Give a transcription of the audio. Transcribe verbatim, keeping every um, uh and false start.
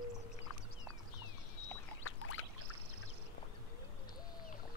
(no speech)